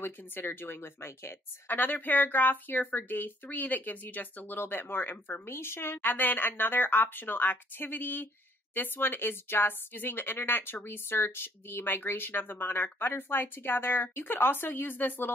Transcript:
Would consider doing with my kids. Another paragraph here for day 3 that gives you just a little bit more information. And then another optional activity. This one is just using the internet to research the migration of the monarch butterfly together. You could also use this little